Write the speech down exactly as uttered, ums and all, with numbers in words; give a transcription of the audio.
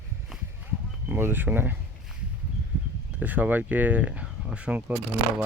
বুঝে শুনে। তো সবাইকে অসংখ্য ধন্যবাদ।